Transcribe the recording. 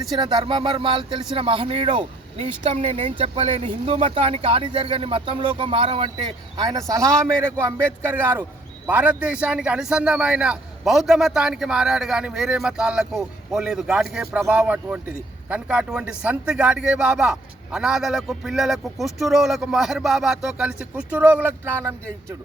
తెలిసిన ధర్మ మర్మాలు తెలిసిన మహనీయుడు, నీ ఇష్టం నేనేం చెప్పలేను. హిందూ మతానికి ఆడి జరగని మతంలోకి మారమంటే ఆయన సలహా మేరకు అంబేద్కర్ గారు భారతదేశానికి అనుసంధమైన బౌద్ధ మతానికి మారాడు, కానీ వేరే మతాలకు పోలేదు. గాడ్గే ప్రభావం అటువంటిది. కనుక అటువంటి సంత్ గాడ్గే బాబా అనాథలకు, పిల్లలకు, కుష్ఠరోగులకు మెహర్ బాబాతో కలిసి కుష్ఠరోగులకు స్నానం చేయించుడు.